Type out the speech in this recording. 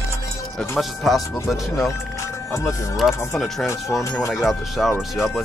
As much as possible, but you know, I'm looking rough. I'm gonna transform here when I get out the shower, so y'all boys.